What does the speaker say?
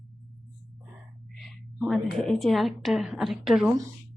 আমাদের এই যে আরেকটা রুম।